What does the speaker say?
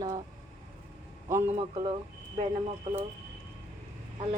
వంగ మొక్కలు, బెండ మొక్కలు.